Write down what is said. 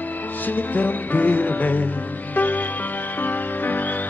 Sin interrumpirme.